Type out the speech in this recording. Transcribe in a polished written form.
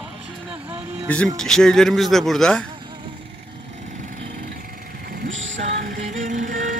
Bizim şeylerimiz de burada.